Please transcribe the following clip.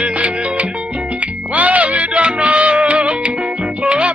Wa ro vbi dọnọ.